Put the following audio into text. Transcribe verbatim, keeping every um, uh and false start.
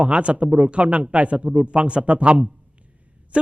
หาสัตบุรุษเข้านั่งใกล้สัตบุรุษฟังสัจธรรม